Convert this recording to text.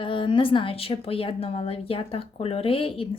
Не знаю, чи поєднувала я так кольори і.